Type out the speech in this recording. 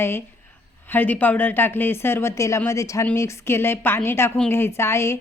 हळदी पावडर टाकले, सर्व तेलामध्ये छान मिक्स केलं आहे. पाणी टाकून घ्यायचं आहे.